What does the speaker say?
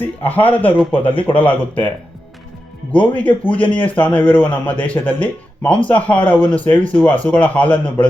ಆಹಾರದ ರೂಪದಲ್ಲಿ ಕೊಡಲಾಗುತ್ತೆ. ಗೋವಿಗೆ ಪೂಜನೀಯ ಸ್ಥಾನವಿರುವ ನಮ್ಮ ದೇಶದಲ್ಲಿ ಮಾಂಸಾಹಾರವನ್ನು ಸೇವಿಸುವ ಹಸುಗಳ ಹಾಲನ್ನು ಬಳಸಿ.